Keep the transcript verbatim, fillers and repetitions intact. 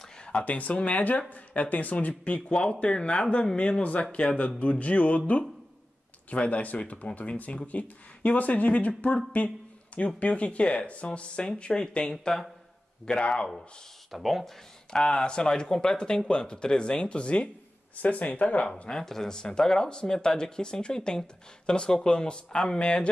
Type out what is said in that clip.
A tensão média é a tensão de pico alternada menos a queda do diodo, que vai dar esse oito ponto vinte e cinco aqui, e você divide por pi. E o pi o que que é? São cento e oitenta graus, tá bom? A senoide completa tem quanto? trezentos e sessenta graus, né? trezentos e sessenta graus, metade aqui, cento e oitenta. Então nós calculamos a média.